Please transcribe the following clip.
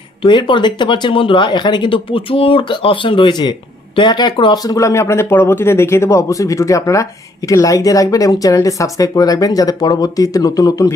তো এরপর দেখতে পাচ্ছেন বন্ধুরা, এখানে কিন্তু প্রচুর অপশান রয়েছে। তো এক এক করে অপশানগুলো আমি আপনাদের পরবর্তীতে দেখিয়ে দেবো। অবশ্যই ভিডিওটি আপনারা একটি লাইক দিয়ে রাখবেন এবং চ্যানেলটি সাবস্ক্রাইব করে রাখবেন, যাতে পরবর্তীতে নতুন নতুন।